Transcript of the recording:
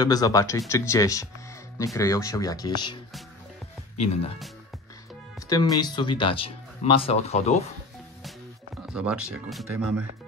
Żeby zobaczyć, czy gdzieś nie kryją się jakieś inne. W tym miejscu widać masę odchodów. Zobaczcie, jaką tutaj mamy.